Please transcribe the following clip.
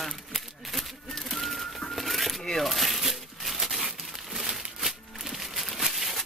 Heel erg leuk.